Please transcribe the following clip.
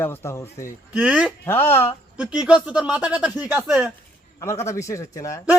ব্যবস্থা হচ্ছে। কি? হ্যাঁ। তুই কি করছিস? তোর মাথাটা তো ঠিক আছে? আমার কথা বিশ্বাস হচ্ছে না।